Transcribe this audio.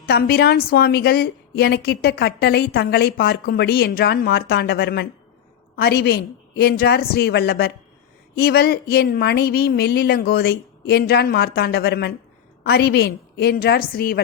தம்பிரான் சுவாமிகள் எனக்கிட்ட கட்டளை தங்களை பார்க்கும்படி என்றான் மார்த்தாண்டவர்மன். அறிவேன் என்றார் ஸ்ரீவல்லபர். இவள் என் மனைவி மெல்லிளங்கோதை என்றான் மார்த்தாண்டவர்மன். அறிவேன் என்றார்.